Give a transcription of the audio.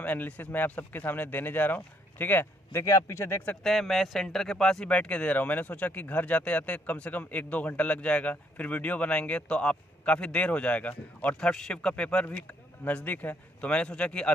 Analysis मैं आप सबके सामने देने जा रहा हूँ, ठीक है। देखिए आप पीछे देख सकते हैं, मैं सेंटर के पास ही बैठ के दे रहा हूँ। मैंने सोचा कि घर जाते जाते कम से कम 1-2 घंटा लग जाएगा, फिर वीडियो बनाएंगे तो आप काफ़ी देर हो जाएगा और थर्ड शिफ्ट का पेपर भी नज़दीक है, तो मैंने सोचा कि।